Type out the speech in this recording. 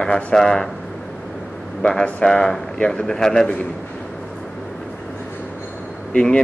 Bahasa yang sederhana begini. Ingin